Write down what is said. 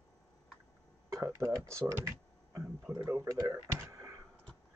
Cut that, sorry, and put it over there.